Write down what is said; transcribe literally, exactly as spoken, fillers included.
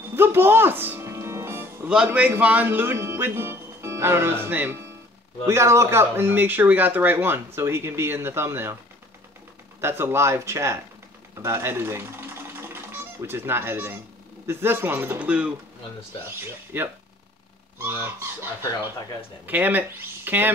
The boss! Ludwig von Ludwig... I don't know his name. We gotta look up and make sure we got the right one so he can be in the thumbnail. That's a live chat about editing, which is not editing. It's this one with the blue... On the staff, yep. Yep. And that's, I forgot what that guy's name was. Cam it. Cam.